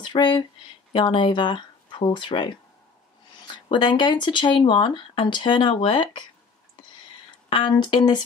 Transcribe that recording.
Through, yarn over, pull through. We're then going to chain one and turn our work, and in this